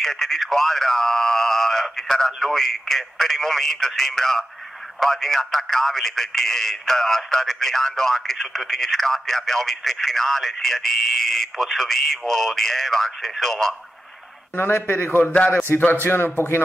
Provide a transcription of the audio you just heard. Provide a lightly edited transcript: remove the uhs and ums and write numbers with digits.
Scelte di squadra ci sarà lui che per il momento sembra quasi inattaccabile, perché sta replicando anche su tutti gli scatti che abbiamo visto in finale, sia di Pozzovivo, di Evans, insomma. Non è per ricordare situazioni un pochino